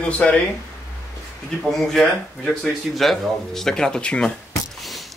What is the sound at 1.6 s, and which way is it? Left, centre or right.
Speech, centre.